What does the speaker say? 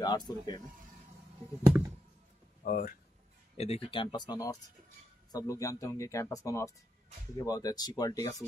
800 रुपये में, ठीक है। और ये देखिए कैंपस का नॉर्थ, सब लोग जानते होंगे कैंपस का नॉर्थ, ठीक है। बहुत अच्छी क्वालिटी का शूज़।